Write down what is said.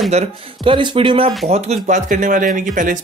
अंदर। तो यार इस वीडियो में आप बहुत कुछ बात करने वाले हैं, यानी कि पहले।